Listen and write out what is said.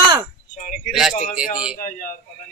Plastic दे दिए।